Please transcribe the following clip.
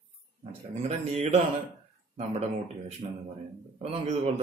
മനസ്സിലായി? നിങ്ങളുടെ നീഡാണ് നമ്മുടെ മോട്ടിവേഷൻ എന്ന് പറയുന്നത്. അപ്പൊ നമുക്ക് ഇതുപോലത്തെ